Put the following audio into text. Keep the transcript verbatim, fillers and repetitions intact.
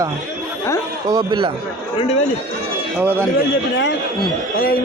ఒక పిల్ల. రెండు వేలు. ఒక దానికి. చెప్పినా. పదహైదు.